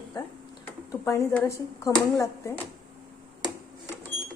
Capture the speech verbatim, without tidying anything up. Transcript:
तुपाणी जराशी खमंग लागते.